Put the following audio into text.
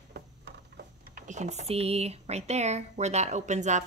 You can see right there where that opens up.